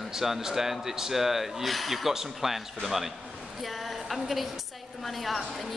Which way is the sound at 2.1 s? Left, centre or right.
Centre.